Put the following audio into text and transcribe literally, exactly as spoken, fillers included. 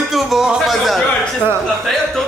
Muito bom, rapaziada. A plateia toda.